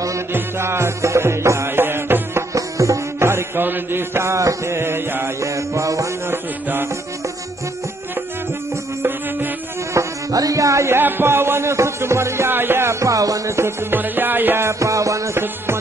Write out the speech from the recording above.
कौन दिशा से आए, हर कौन दिशा से आए पवन सुता। अरे आए पवन सुत मर आए पवन सुत मर आए पवन सुत।